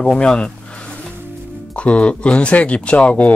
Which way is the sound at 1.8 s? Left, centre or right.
Left.